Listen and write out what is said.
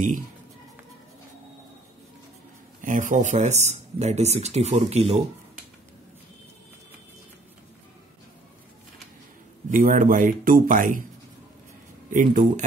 F of S, that is 64 kilo, divided by 2 pi into.